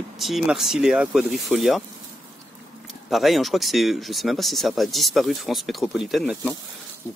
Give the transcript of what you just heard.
Petit Marsilea quadrifolia. Pareil, hein, je crois que c'est, je sais même pas si ça n'a pas disparu de France métropolitaine maintenant, ou